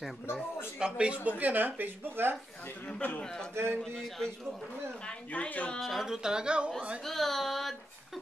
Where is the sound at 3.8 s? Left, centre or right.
Centre.